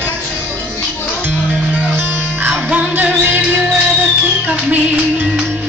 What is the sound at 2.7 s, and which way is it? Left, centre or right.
Music, right.